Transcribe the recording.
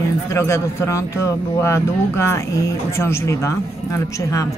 Więc droga do Toronto była długa i uciążliwa, ale przyjechałam.